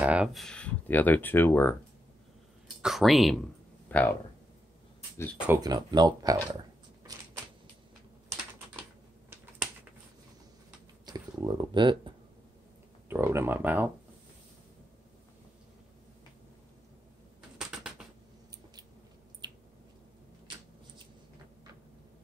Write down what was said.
Have the other two were cream powder. This is coconut milk powder. Take a little bit, throw it in my mouth.